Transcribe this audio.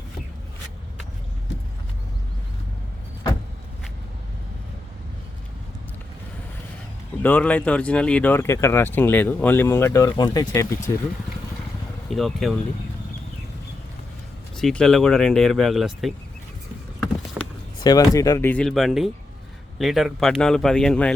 డోర్లు అయితే ఒరిజినల్. ఈ డోర్కి ఎక్కడ రస్టింగ్ లేదు. ఓన్లీ ముంగ డోర్కి ఉంటే చేపించారు. ఇది ఓకే ఉంది. సీట్లలో కూడా రెండు ఎయిర్ బ్యాగులు వస్తాయి. 7 సీటర్ డీజిల్ బండి. లీటర్కి 14-15 మైల్.